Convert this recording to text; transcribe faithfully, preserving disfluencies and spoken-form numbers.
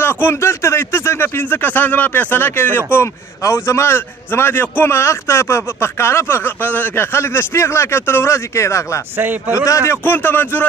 دا قوم دلته دی، ته څنګه پنځه کسان زما فیصله کوي د قوم او زما زما د قوم حق ته په ښکاره په خلک د شپې غلا کوي، ته د ورځې کوي دا غلا. نو دا د قوم ته منظوره.